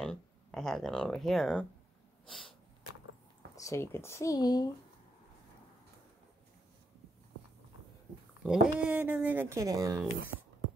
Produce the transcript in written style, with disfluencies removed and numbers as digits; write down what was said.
I have them over here so you could see the little, little kittens.